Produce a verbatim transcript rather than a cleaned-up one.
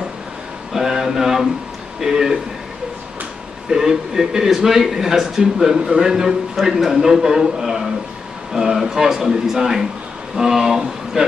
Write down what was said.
And um, it, it, it is very, it has two, a very no, very noble uh, uh, cause on the design. Uh, that.